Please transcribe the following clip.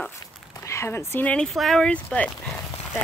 Haven't seen any flowers, but that